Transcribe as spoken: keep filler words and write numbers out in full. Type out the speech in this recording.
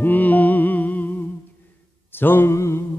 中。